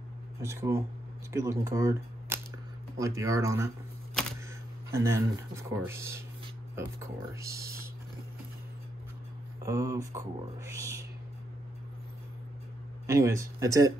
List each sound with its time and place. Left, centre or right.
0.4 s speech: centre
4.9 s speech: centre
7.3 s speech: centre
9.6 s speech: centre
13.0 s speech: centre